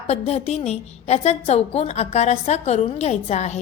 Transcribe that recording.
पद्धतीने याचा चौकोन आकार असा करून घ्यायचा आहे.